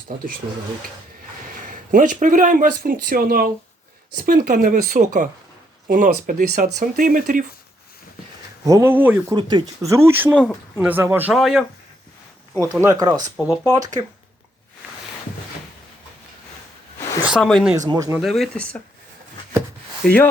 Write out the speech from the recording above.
Достатньо великий. Значить, перевіряємо весь функціонал. Спинка невисока, у нас 50 см. Головою крутить зручно, не заважає. От вона якраз по лопатки. В самий низ можна дивитися. Я